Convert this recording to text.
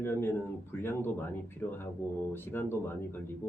하려면은 분량도 많이 필요하고 시간도 많이 걸리고.